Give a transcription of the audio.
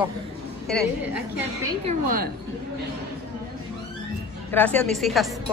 Miren. I can't think or what? Gracias, mis hijas.